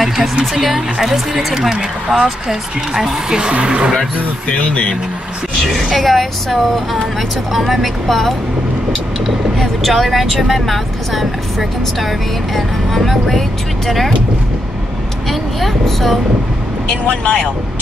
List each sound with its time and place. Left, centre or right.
0.6 s speech: centre; by 4.0 s right
4.5 s speech: left
5.6 s speech: centre
12.5 s speech: centre
15.6 s speech: centre
16.9 s speech: left